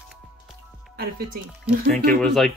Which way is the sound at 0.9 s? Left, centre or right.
Right.